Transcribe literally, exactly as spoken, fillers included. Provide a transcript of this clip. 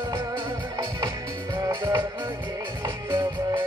नागारहायै जाबाय।